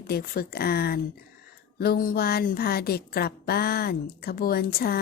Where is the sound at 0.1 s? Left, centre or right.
Left.